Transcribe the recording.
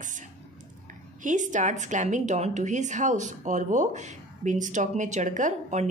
He starts climbing down to his house, और वो beanstalk में चढ़कर और